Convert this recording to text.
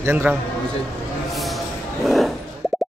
Jenderal.